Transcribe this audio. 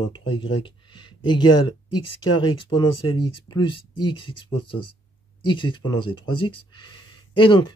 3y égale x carré exponentielle x plus x exponentielle 3x. Et donc,